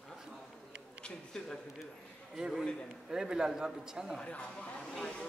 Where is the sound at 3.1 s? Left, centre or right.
Centre.